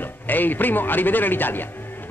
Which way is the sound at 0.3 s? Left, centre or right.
Left.